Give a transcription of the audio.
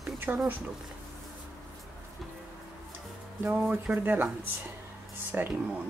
Picioruș dublu. Două ochiuri de lanț. Sărim.